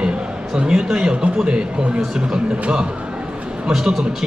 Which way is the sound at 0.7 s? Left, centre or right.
Centre.